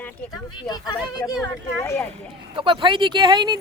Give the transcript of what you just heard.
તો કોઈ ફૈજી કે હે નહીં.